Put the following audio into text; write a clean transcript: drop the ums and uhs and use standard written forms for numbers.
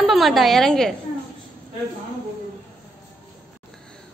கிளம்ப மாட்டான், இறங்கு.